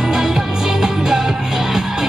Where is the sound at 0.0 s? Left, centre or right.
Centre.